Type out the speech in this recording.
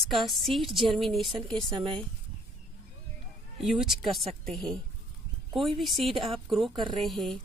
इसका seed germination के समय यूज कर सकते हैं। कोई भी सीड आप ग्रो कर रहे हैं।